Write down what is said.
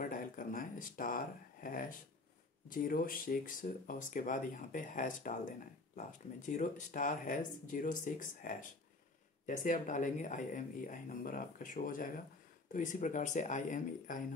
Dial करना है *#06 और उसके बाद यहाँ पे हैश डाल देना है लास्ट में, 0*#06#। जैसे आप डालेंगे IMEI number आपका शो हो जाएगा। तो इसी प्रकार से IMEI।